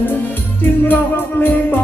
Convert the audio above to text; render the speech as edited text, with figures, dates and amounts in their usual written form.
จึงร้องเพลงบ